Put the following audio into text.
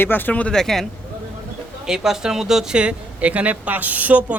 এই পাঁচটার মধ্যে দেখেন, এই পাঁচটার মধ্যে হচ্ছে এখানে 550।